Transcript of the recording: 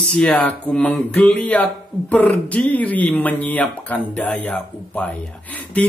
Indonesiaku menggeliat berdiri menyiapkan daya upaya.